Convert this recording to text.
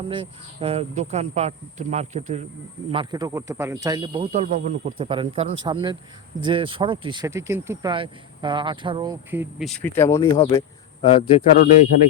সামনে দোকানপাট, মার্কেটও করতে পারেন, চাইলে বহুতল ভবনও করতে পারেন। কারণ সামনের যে সড়কটি সেটি কিন্তু প্রায় 18 ফিট 20 ফিট এমনই হবে, যে কারণে এখানে।